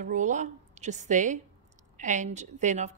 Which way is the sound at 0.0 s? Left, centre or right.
Right.